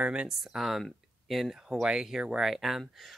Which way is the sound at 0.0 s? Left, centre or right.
Centre.